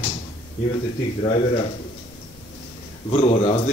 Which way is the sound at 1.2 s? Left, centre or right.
Left.